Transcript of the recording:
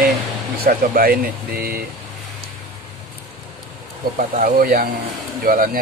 Bisa cobain nih di kupat tahu yang jualannya.